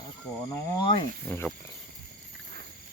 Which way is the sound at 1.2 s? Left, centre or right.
Centre.